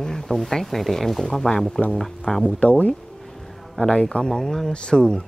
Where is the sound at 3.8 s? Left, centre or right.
Left.